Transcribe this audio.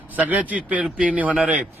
सगळ्याची पेरणी होणार आहे.